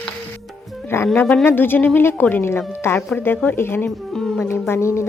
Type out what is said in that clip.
রান্না বান্না দুজনে মিলে করে নিলাম। তারপর দেখো এখানে মানে বানিয়ে নিলাম।